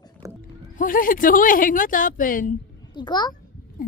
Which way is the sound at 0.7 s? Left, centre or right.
Left.